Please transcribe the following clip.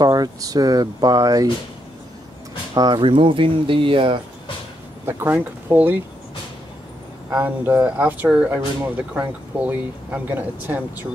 Start by removing the crank pulley, and after I remove the crank pulley, I'm gonna attempt to